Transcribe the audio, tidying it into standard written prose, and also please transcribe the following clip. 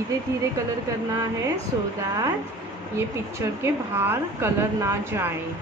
धीरे धीरे कलर करना है सो that ये पिक्चर के बाहर कलर ना जाए।